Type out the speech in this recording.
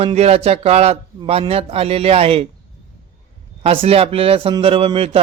मंदिराच्या काळात बांधण्यात आलेले आहे असले आपल्याला संदर्भ मिळतात.